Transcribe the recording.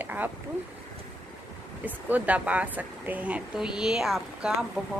आप इसको दबा सकते हैं। तो ये आपका बहुत।